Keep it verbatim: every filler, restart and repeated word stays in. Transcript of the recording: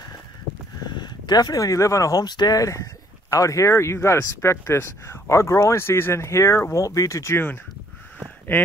Definitely when you live on a homestead out here, you gotta expect this. Our growing season here won't be to June.